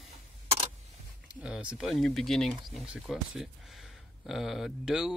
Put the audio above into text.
C'est pas A New Beginning, donc c'est quoi? C'est Do.